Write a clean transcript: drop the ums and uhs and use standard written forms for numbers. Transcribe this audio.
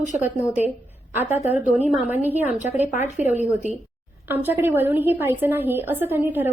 शकत नव्हते. आता तर दोन्ही मामांनीही आमच्याकडे पाठ फिरवली होती. आमच्याकडे वळूनही पाहायचं नाही असं त्यांनी ठरवलं.